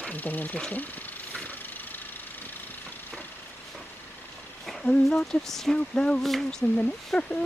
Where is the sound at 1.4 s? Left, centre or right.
Left.